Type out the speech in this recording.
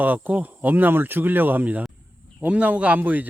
갖고 엄나무를 죽이려고 합니다. 엄나무가 안 보이죠?